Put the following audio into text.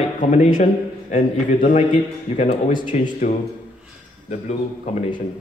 Combination, and if you don't like it, you can always change to the blue combination.